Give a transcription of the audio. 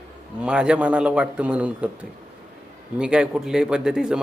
माझ्या मनाला वाटतं म्हणून करतोय. मी काय कुठल्याही पद्धतीचं.